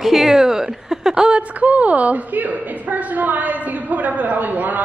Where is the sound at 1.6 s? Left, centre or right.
Right.